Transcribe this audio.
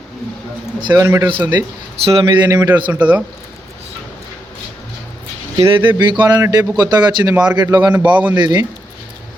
7 metres ఉంది. So ఇది ఎన్ని మీటర్స్ ఉంటుందో. ఇదైతే బీకాన్ అనే టేపు కొత్తగా వచ్చింది మార్కెట్లో, కానీ బాగుంది ఇది.